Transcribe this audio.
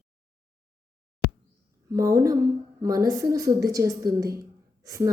మౌనం మనస్సును శుద్ధి చేస్తుంది.